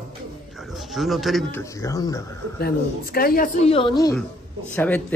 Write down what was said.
普通のテレビと違うんだから。使いやすいように喋って。